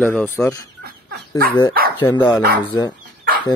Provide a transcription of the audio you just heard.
Dostlar, biz de kendi halimizde.